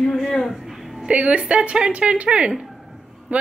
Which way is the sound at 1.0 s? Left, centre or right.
Right.